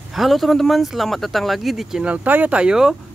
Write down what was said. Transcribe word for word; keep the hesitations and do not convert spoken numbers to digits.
Halo teman-teman, selamat datang lagi di channel Tayo Tayo.